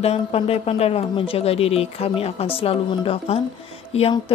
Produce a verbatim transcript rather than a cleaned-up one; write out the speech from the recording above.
Dan pandai-pandailah menjaga diri. Kami akan selalu mendoakan yang